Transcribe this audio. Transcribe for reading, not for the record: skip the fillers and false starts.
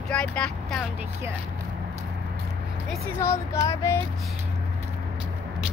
Drive back down to here. This is all the garbage.